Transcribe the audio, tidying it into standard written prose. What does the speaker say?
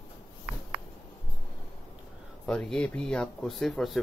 और ये भी आपको सिर्फ और सिर्फ।